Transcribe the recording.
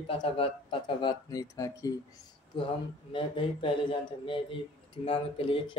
पता बात नहीं था कि तो हम मैं भी पहले जानते, मैं भी दिमाग में पहले ये।